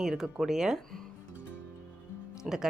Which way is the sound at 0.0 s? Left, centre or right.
Centre.